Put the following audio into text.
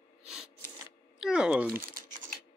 Yeah, well,